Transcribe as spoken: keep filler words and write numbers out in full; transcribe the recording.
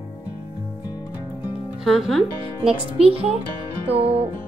हाँ हाँ, नेक्स्ट भी है। तो।